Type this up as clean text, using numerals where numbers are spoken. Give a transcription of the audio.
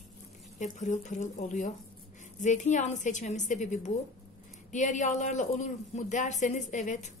Ve pırıl pırıl oluyor. Zeytinyağını seçmemin sebebi bu. Diğer yağlarla olur mu derseniz evet.